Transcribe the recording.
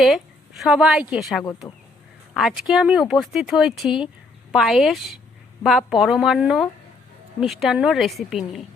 সবাইকে স্বাগত। আজকে আমি উপস্থিত হয়েছি পায়েস বা পরমান্ন মিষ্টান্ন রেসিপি নিয়ে।